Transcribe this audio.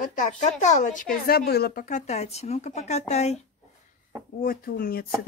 Вот так, каталочкой забыла покатать. Ну-ка, покатай. Вот умница.